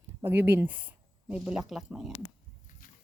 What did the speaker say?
Baguio beans. May bulaklak na yan.